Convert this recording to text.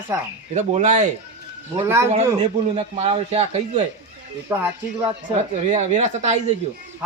એ તો બોલાય. બોલાવજો. ને ભૂલું નક મારા વિશે આ કઈ જાય. એ તો સાચી જ વાત છે. વેરા છતાં આવી જજો.